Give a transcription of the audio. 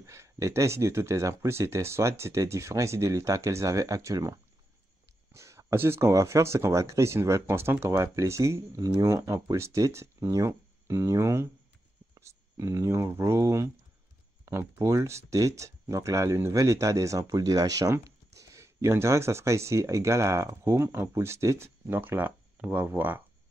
L'état ici de toutes les ampoules, c'était soit c'était différent ici de l'état qu'elles avaient actuellement. Ensuite, ce qu'on va faire, c'est qu'on va créer ici une nouvelle constante qu'on va appeler ici new ampoule state, new room ampoule state. Donc là, le nouvel état des ampoules de la chambre. Et on dirait que ça sera ici égal à room ampoule state. Donc là, on va voir.